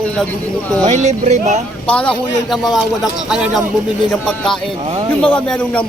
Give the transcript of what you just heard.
Nagugutom. May libre ba? Para ho yun sa mga walang kakayanan bumili ng pagkain. Yung mga meron ng